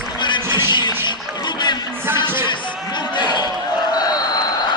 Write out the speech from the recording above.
Numerem 10 Ruben Sanchez Montero.